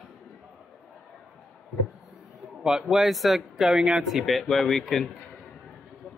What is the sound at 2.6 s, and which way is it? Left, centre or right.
Speech, centre.